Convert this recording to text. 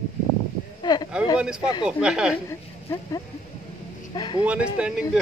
Everyone is fuck off, man. Who one is standing there?